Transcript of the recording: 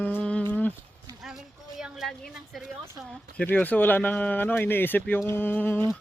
Ang aming kuyang lagi ng seryoso. Seryoso, wala nang ano, iniisip yung.